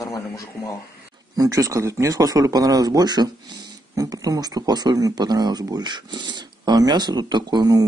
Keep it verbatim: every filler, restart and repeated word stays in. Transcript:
Нормально мужику мало. Ну, что сказать, мне с фасолью понравилось больше, ну, потому что фасоль мне понравилась больше. А мясо тут такое, ну,